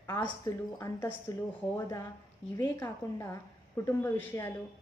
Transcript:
ఆస్తులు, అంతస్తులు, హోదా ఇవే కాకుండా కుటుంబ విషయాలు.